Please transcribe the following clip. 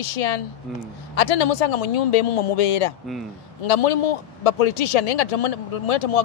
Ate ne musanga mu nnyumba emu mwe mubeera nga mulimu bapolitician, naye nga mwe.